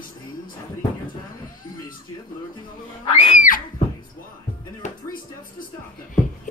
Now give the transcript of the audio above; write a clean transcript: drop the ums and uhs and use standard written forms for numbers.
Things happening in your town? Mischief lurking all around? Yokai is why. And there are 3 steps to stop them.